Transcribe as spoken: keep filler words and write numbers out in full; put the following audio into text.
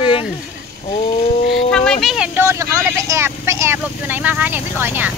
งโอ้ ทำไมไม่เห็นโดนกับเขาเลยไปแอบไปแอบหลบอยู่ไหนมาคะเนี่ยพี่หลอยเนี่ย